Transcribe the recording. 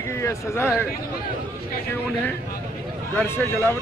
की ये सज़ा है कि उन्हें घर से जला।